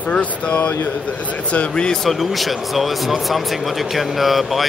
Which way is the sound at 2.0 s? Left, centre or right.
Centre.